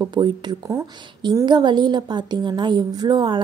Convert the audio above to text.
இப்போ போயிட்டுருக்கோம். இங்கே வழியில் பார்த்தீங்கன்னா எவ்வளோ.